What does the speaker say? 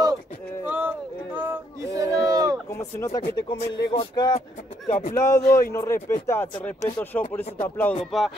Díselo. Como se nota que te come el Lego acá, te aplaudo y no respetás, te respeto yo, por eso te aplaudo, pa.